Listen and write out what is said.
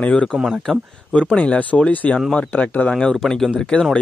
அனைவருக்கும் வணக்கம். விற்பனையில் சோலிஸ் யான்மார் டிராக்டர் தாங்க விற்பனைக்கு வந்திருக்கு. இதனுடைய